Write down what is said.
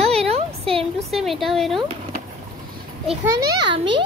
এরম same to same, এটাও এরম। এখানে আমি।